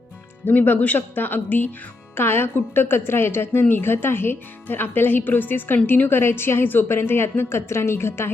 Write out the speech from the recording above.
तुम्ही बघू शकता, अगदी काळा कुट्ट कचरा याच्यातनं निघत आहे. तर आपल्याला ही प्रोसेस कंटिन्यू करायची आहे जोपर्यंत यातनं कचरा निघत आहे.